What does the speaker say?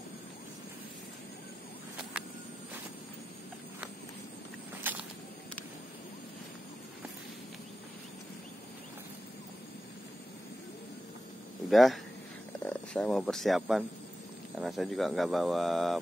Udah, saya mau persiapan karena saya juga nggak bawa.